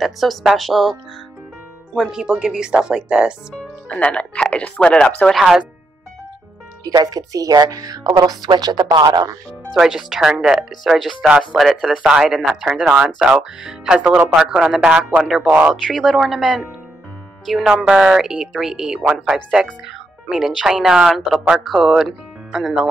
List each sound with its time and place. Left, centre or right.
0.0 s speech: centre
2.0 s speech: centre
3.9 s speech: centre
6.8 s speech: right
9.7 s speech: centre; by 15.7 s right
15.7 s speech: centre
17.8 s speech: centre